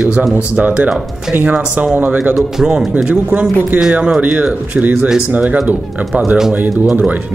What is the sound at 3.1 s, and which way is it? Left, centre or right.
Speech, right.